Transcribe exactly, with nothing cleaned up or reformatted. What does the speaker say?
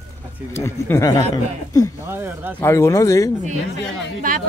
Así de. No, de verdad. Sí. Algunos sí. Sí. Va.